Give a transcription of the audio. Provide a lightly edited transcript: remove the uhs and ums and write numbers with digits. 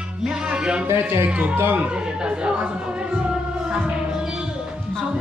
多谢故宫。谢谢大家。